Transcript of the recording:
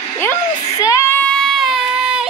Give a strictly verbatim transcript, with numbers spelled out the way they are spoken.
Eu não sei!